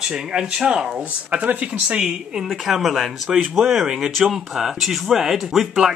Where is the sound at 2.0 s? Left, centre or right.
Centre.